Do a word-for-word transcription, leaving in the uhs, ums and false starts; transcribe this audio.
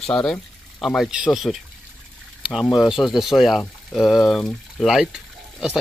Sare. Am aici sosuri. Am uh, sos de soia uh, light. Asta.